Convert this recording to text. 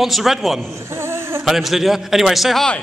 Wants a red one. Her name's Lydia. Anyway, say hi.